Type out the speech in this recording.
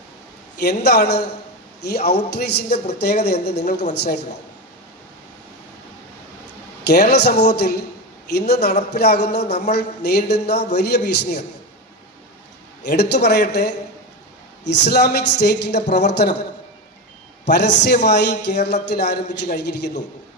എന്താണ് ഈ ഔട്ട്റീച്ചിൻ്റെ പ്രത്യേകത എന്ന് നിങ്ങൾക്ക് മനസ്സിലായിട്ടുണ്ടാവും. കേരള സമൂഹത്തിൽ ഇന്ന് നടപ്പിലാകുന്ന, നമ്മൾ നേരിടുന്ന വലിയ ഭീഷണികൾ എടുത്തു പറയട്ടെ. ഇസ്ലാമിക് സ്റ്റേറ്റിൻ്റെ പ്രവർത്തനം പരസ്യമായി കേരളത്തിൽ ആരംഭിച്ചു കഴിഞ്ഞിരിക്കുന്നു.